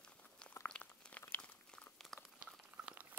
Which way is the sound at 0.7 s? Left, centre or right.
Centre.